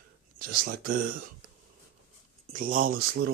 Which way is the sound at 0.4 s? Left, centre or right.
Right.